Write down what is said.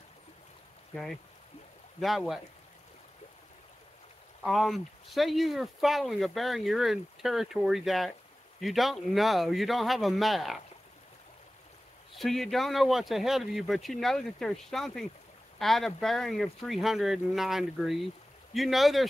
Okay, that way. Say you're following a bearing, you're in territory that you don't know, you don't have a map. So you don't know what's ahead of you, but you know that there's something at a bearing of 309 degrees. You know there's